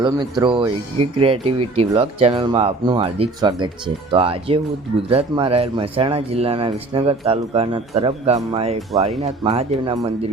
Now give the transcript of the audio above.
Hello મિત્રો, એકે creativity vlog ચેનલમાં આપનું હાર્દિક સ્વાગત છે. તો આજે હું ગુજરાતમાં રહેલ મહેસાણા જિલ્લાના વિસનગર તાલુકાના તરફ ગામમાં એક વાળીનાથ મહાદેવના મંદિર.